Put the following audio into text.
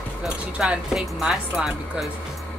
Look, she tried to take my slime because